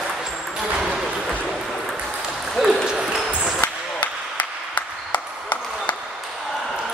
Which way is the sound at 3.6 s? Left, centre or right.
Left.